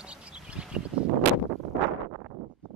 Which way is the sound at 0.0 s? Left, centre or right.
Right.